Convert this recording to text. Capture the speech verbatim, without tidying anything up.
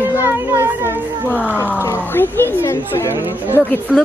Wow. Look, it's